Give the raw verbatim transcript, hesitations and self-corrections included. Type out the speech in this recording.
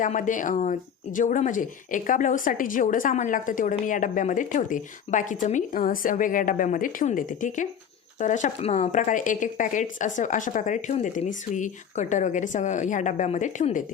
त्यामध्ये जेवढं म्हणजे एका ब्लाऊजसाठी जेवढं सामान लागतं तेवढं मी या डब्यामध्ये ठेवते, बाकीचं मी वेगळ्या डब्यामध्ये ठेवून देते. ठीक आहे, तर अशा प्रकारे एक एक पॅकेट्स असं अशा प्रकारे ठेवून देते मी. सुई, कटर वगैरे सगळं ह्या डब्यामध्ये ठेवून देते.